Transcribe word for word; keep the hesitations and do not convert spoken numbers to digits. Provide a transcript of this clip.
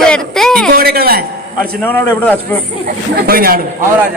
పెడితే. ఇంకొకటి ఎక్కడ? ఆడు చిన్నగా ఉన్నప్పుడు ఎప్పుడో చచ్చిపోయాడు. పోయినాడు. రాజా.